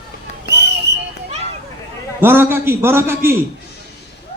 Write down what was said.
বড় কাকি, বড় কাকি।